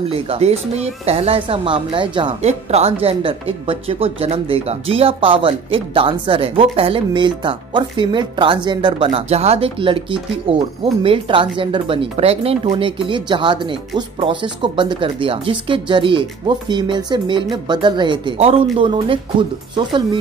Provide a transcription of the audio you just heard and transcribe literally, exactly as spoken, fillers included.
लेगा। देश में ये पहला ऐसा मामला है जहां एक ट्रांसजेंडर एक बच्चे को जन्म देगा। जिया पावल एक डांसर है, वो पहले मेल था और फीमेल ट्रांसजेंडर बना। जहाद एक लड़की थी और वो मेल ट्रांसजेंडर बनी। प्रेग्नेंट होने के लिए जहाद ने उस प्रोसेस को बंद कर दिया जिसके जरिए वो फीमेल से मेल में बदल रहे थे और उन दोनों ने खुद सोशल मीडिया।